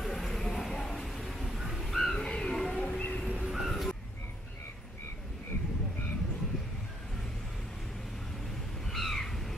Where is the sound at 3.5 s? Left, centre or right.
Centre.